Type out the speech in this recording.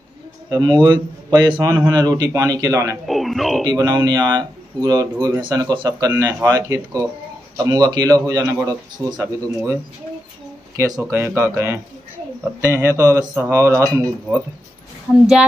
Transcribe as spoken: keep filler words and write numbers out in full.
तो मोए परेशान होने रोटी पानी के लाने। रोटी बनाने आए, पूरा ढोर भैंसन को सब करने, हाय खेत को। अब मुँह अकेला हो जाने, बड़ो अफसोस अभी तो मुँह कैसो कहें का कहें। अब ते हैं तो अब सहारा रात मुँह बहुत। हम जा।